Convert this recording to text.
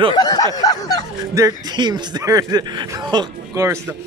Their teams, of course.